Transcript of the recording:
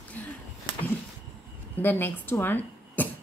The next one.